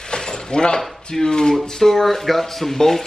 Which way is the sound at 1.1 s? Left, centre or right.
Centre.